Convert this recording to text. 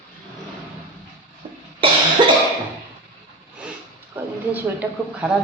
কদিন থেকে শরীরটা খুব খারাপ।